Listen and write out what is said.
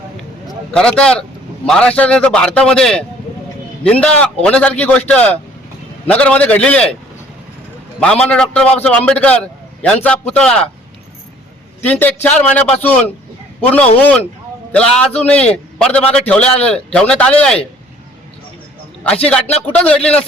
खरं तर महाराष्ट्रात नाही तर भारतामध्ये निंदा होण्यासारखी गोष्ट नगरमध्ये घडलेली आहे. महामानव डॉक्टर बाबासाहेब आंबेडकर यांचा पुतळा 3 ते 4 महिन्यापासून पूर्ण होऊन त्याला अजूनही पडद्यामागे ठेवण्यात आलेला आहे. अशी घटना कुठंच घडली नसेल.